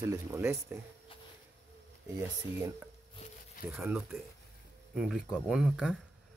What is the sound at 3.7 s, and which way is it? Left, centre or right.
Speech, centre.